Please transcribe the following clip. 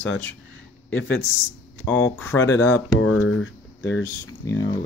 Such. If it's all crudded up or there's, you know,